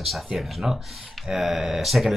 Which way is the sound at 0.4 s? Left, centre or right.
Centre.